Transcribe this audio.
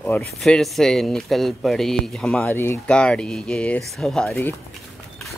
और फिर से निकल पड़ी हमारी गाड़ी, ये सवारी।